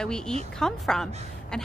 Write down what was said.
We eat come from? And